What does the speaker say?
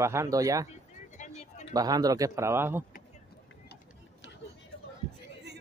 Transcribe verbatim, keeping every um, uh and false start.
Bajando ya, bajando lo que es para abajo.